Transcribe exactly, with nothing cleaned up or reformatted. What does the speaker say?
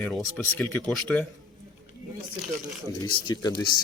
Розпис скільки коштує? двісті п'ятдесят. двісті п'ятдесят.